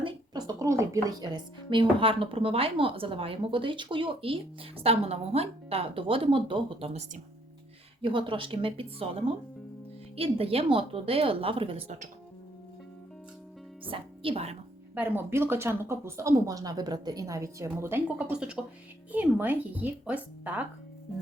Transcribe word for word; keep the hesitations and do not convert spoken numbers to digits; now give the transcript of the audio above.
Просто круглий білий рис. Ми його гарно промиваємо, заливаємо водичкою і ставимо на вогонь та доводимо до готовності. Його трошки ми підсолимо і даємо туди лавровий листочок. Все, і варимо. Беремо білокочанну капусту, або можна вибрати і навіть молоденьку капусточку, і ми її ось так.